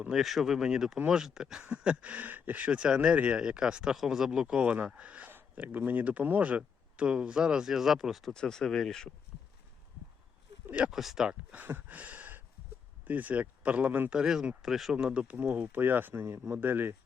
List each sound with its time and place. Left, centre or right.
0.0 s speech: centre
8.3 s speech: centre
10.8 s speech: centre
11.5 s a sound: right
13.1 s speech: centre
14.1 s speech: centre; by 16.9 s right